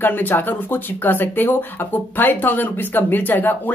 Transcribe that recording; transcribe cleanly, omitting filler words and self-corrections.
में जाकर उसको चिपका सकते हो, आपको 5000 रुपीज का मिल जाएगा।